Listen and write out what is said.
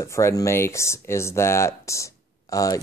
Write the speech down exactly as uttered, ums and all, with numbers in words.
That Fred makes is that uh,